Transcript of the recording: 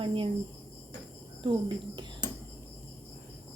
Kanyang tubig.